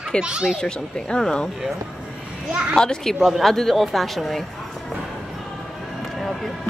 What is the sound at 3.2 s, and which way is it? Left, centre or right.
Speech, centre.